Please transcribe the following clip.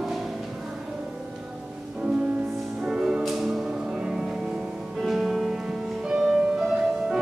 (no speech)